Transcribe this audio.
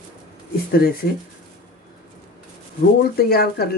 इस तरह से रोल तैयार कर।